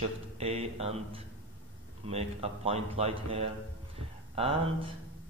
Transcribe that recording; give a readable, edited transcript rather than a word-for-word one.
Shift A and make a point light here, and.